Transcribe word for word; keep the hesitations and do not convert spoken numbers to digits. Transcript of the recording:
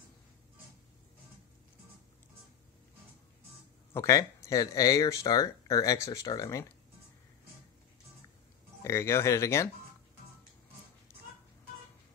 Okay, hit A or start, or X or start, I mean. There you go, hit it again.